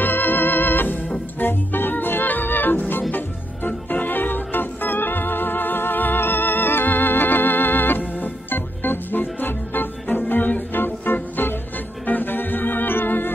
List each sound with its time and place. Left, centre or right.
0.0 s organ: left
1.4 s music: left
3.6 s organ: left
8.2 s music: left
10.0 s organ: left
12.1 s music: left